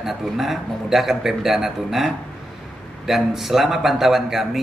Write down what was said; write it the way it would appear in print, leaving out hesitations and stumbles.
Natuna, memudahkan Pemda Natuna, dan selama pantauan kami.